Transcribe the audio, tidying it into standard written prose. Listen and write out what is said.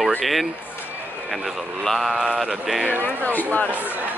We're in, and there's a lot of damn There's a lot of people.